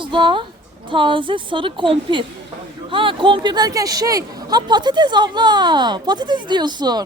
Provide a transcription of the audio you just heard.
Da taze sarı kompir. Ha, kompir derken şey, ha patates abla. Patates diyorsun.